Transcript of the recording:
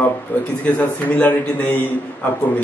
किसी के साथ सिमिलरिटी नहीं आपको मिलेगी।